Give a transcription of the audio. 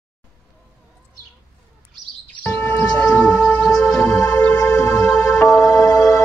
Just do it. Just do it. Just do it.